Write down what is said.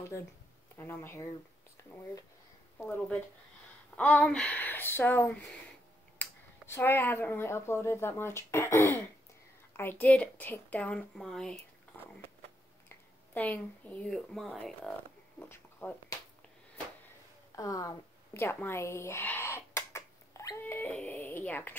Good. I know my hair is kind of weird. A little bit. So, sorry I haven't really uploaded that much. I did take down my, thing, whatchamacallit, yeah, my, yeah,